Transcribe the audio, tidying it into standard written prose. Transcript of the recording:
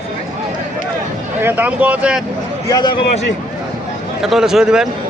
এখানে দাম কত আছে? 2000 কম 80। কত হলে ছড়ে দিবেন?